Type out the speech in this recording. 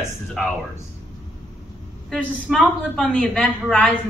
Is ours. There's a small blip on the event horizon.